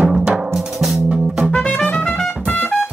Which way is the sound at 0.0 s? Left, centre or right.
Right.